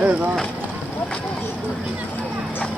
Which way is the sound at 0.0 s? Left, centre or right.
Right.